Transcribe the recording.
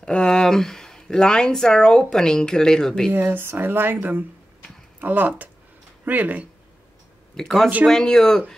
lines are opening a little bit. Yes, I like them a lot, really. Because when you